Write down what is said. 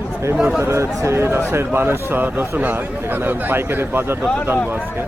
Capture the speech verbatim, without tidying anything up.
এই মুহূর্তে রয়েছে রাজশাহীর বানেশ্বর রসুনহাট। এখানে আমি পাইকারি বাজার দরটা জানবো আজকে।